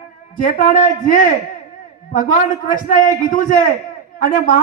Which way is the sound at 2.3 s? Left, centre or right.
Left.